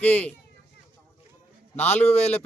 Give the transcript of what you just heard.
4000.